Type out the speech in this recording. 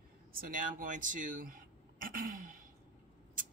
So now I'm going to